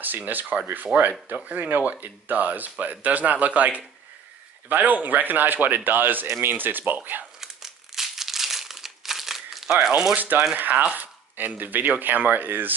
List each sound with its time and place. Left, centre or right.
0.0 s speech: right
7.3 s crumpling: centre
9.8 s speech: centre
10.1 s speech: right